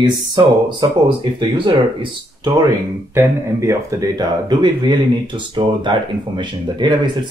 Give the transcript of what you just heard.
So suppose if the user is storing 10 MB of the data, do we really need to store that information in the database?